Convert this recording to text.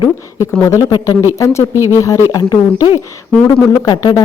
ఇక మొదలు పెట్టండి అని చెప్పి విహారి అంటూ ఉంటే మూడు ముళ్ళు కట్టడానికి.